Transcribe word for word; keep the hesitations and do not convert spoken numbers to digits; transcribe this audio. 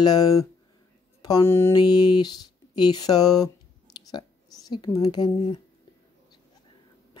Peloponnese. Is that Sigma again? Yeah.